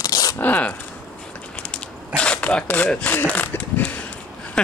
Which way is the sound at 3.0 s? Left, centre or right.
Centre.